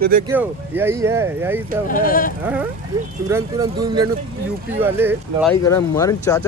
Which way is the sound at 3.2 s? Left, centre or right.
Centre.